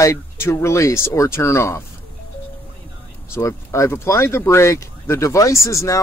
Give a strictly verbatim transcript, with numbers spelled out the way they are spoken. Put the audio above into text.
To release or turn off. So I've, I've applied the brake. The device is now